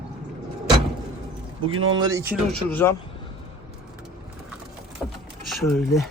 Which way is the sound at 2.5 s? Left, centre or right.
Centre.